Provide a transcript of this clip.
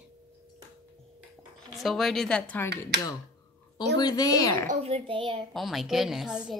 So where did that target go? Over there. Over there. Oh my goodness.